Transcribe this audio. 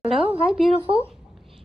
Hello, hi beautiful.